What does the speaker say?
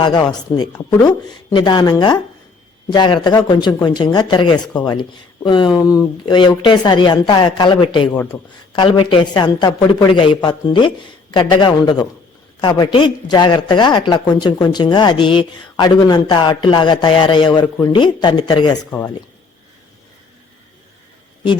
వస్తుంది. అప్పుడు నిదానంగా జాగ్రత్తగా కొంచెం కొంచెంగా తిరగేసుకోవాలి. ఒకటేసారి అంతా కలబెట్టేయకూడదు. కలబెట్టేస్తే అంతా పొడి పొడిగా అయిపోతుంది, గడ్డగా ఉండదు. కాబట్టి జాగ్రత్తగా అట్లా కొంచెం కొంచెంగా అది అడుగునంత అట్టులాగా తయారయ్యే వరకు ఉండి దాన్ని తిరగేసుకోవాలి.